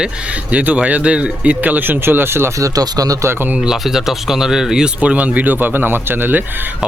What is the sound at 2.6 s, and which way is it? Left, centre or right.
Speech, right.